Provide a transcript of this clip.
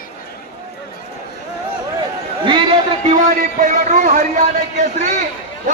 ವೀರೇಂದ್ರ ತಿವಾರಿ ಪೈಲ್ವಾನರು, ಹರಿಯಾಣ ಕೇಸರಿ.